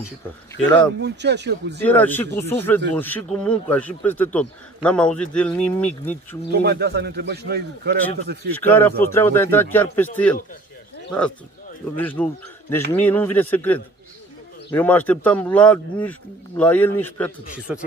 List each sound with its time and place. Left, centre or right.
1.0 s a man's voice: right
1.8 s a man's voice: centre
6.5 s a man's voice: right
8.6 s a man's voice: centre
17.6 s a man's voice: centre